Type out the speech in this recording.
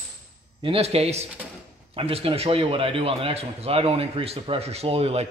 In this case, I'm just going to show you what I do on the next one because I don't increase the pressure slowly like